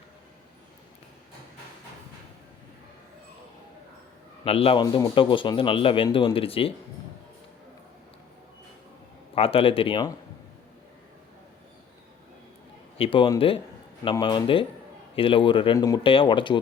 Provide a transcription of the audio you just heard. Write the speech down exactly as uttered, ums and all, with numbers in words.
நல்லா வந்து முட்டைக்கோஸ் வந்து நல்லா வெந்து வந்துருச்சு, பார்த்தாலே தெரியும். இப்போ வந்து நம்ம வந்து இதில் ஒரு ரெண்டு முட்டையாக உடச்சி.